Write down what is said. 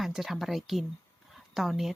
การจะทำอะไรกิน ตอนนี้